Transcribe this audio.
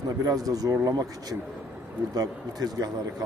Biraz da zorlamak için burada bu tezgahları.